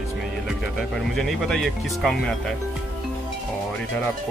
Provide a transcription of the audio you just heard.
इसमें ये लग जाता है, पर मुझे नहीं पता ये किस काम में आता है। और इधर आपको।